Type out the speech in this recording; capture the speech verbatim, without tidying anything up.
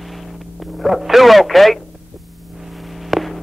Truck two, okay.